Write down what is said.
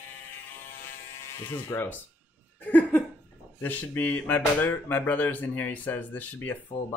This is gross. This should be, my brother's in here, he says this should be a full